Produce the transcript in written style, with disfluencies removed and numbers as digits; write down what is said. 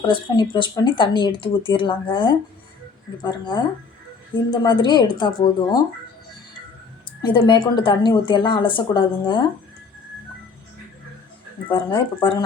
Press பண்ணி press பண்ணி தண்ணி எடுத்து ஊற்றிடலாங்க. இங்கே பாருங்கள், இந்த மாதிரியே எடுத்தால் போதும். இதை மேற்கொண்டு தண்ணி ஊற்றியெல்லாம் அலசக்கூடாதுங்க. இங்கே பாருங்கள், இப்போ பாருங்கள்.